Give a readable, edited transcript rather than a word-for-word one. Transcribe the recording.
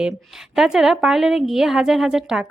তাছাড়া পার্লারে গিয়ে হাজার হাজার টাকা।